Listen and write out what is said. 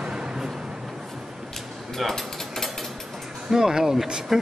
No. No helmet.